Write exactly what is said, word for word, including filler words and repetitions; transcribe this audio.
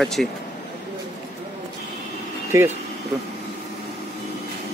আচ্ছা, ঠিক আছে।